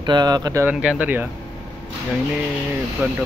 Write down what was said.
Ada kendaraan Canter ya. Yang ini ban.